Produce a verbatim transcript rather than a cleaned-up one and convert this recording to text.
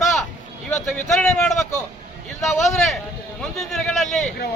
ಇವತ್ತು ವಿತರಣೆ ಮಾಡಬೇಕು. ಇಲ್ಲ ಹೋದ್ರೆ ಮುಂದಿನ ದಿನಗಳಲ್ಲಿ.